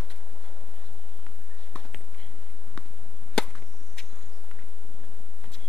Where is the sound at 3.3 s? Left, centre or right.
Centre.